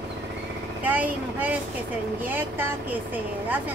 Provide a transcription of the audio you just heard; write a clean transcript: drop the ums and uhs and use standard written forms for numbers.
Que hay mujeres que se inyectan, que se hacen.